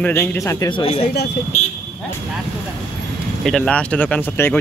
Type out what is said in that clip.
ଯାଇକି ଟିକେ ଶାନ୍ତିରେ ଶୋଇବା। ଏଇଟା ଲାଷ୍ଟ ଦୋକାନ ସତ୍ୟ।